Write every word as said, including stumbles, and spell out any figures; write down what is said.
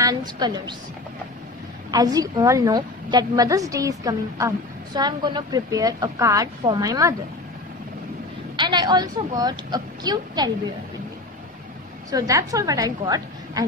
And colors. As you all know that Mother's Day is coming up, so I'm gonna prepare a card for my mother. And I also got a cute teddy bear. So that's all what I got. And